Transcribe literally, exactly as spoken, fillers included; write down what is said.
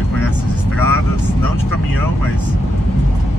Conhece as estradas, não de caminhão, mas